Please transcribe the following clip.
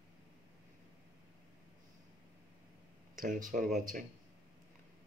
Thanks for watching.